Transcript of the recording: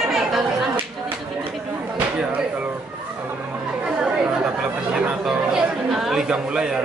Iya, kalau memang ada Piala Presiden atau Liga mulai ya.